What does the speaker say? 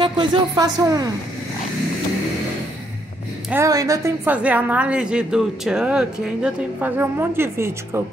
Qualquer coisa eu faço um... Eu ainda tenho que fazer análise do Chuck, ainda tenho que fazer um monte de vídeo que eu